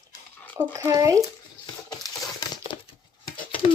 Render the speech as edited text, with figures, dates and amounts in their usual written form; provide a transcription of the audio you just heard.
Okej.